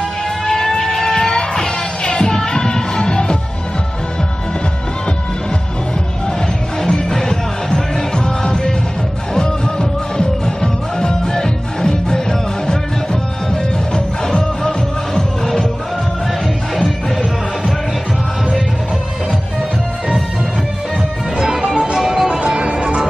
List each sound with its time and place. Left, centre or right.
0.7 s a sound: centre
1.1 s music: centre
6.8 s music: centre
16.7 s music: centre
21.4 s music: centre
22.4 s music: right